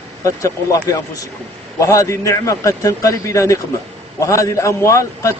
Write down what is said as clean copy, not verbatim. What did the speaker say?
فاتقوا الله في أنفسكم، وهذه النعمة قد تنقلب إلى نقمة، وهذه الأموال قد.